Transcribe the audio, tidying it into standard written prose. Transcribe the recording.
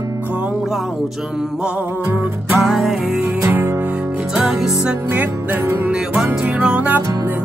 ของเราจะหมดไป ให้เธอคิดสักนิดหนึ่งในวันที่เรานับหนึ่ง